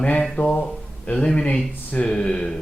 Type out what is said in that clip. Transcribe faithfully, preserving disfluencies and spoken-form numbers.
또 eliminates.